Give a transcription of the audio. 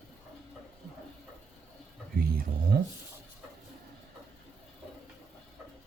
위로.